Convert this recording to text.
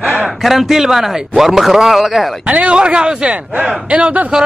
Karantiil baan ahay. War makarona laga helay. Aniga warkaa Xuseen inuu dad.